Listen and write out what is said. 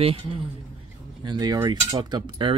And they already fucked up everything.